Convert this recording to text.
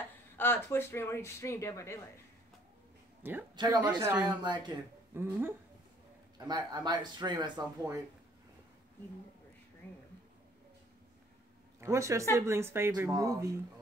Twitch stream where he streamed Dead by Daylight. Yep. Check out my channel, I am Latkin. Mm-hmm. I might stream at some point. You never stream. What's your siblings' favorite movie?